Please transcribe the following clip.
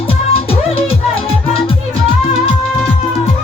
ধুলি গায়ে মাখিব।